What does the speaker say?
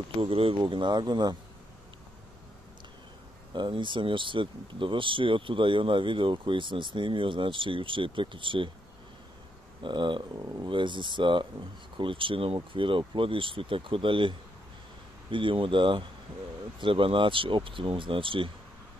Tog rojevog nagona. Nisam još sve dovršio, otuda i onaj video koji sam snimio, znači juče i prekjuče, u vezi sa količinom okvira u plodištu i tako dalje. Vidimo da treba naći optimum, znači.